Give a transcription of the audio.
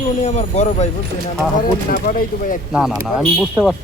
উনি আমার বড় ভাই, বুঝছেন? হ্যাঁ, বুঝছি। না পাঠাই তো ভাই। না না না, আমি বুঝতে পারছি।